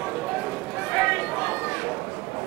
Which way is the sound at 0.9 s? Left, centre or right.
Centre.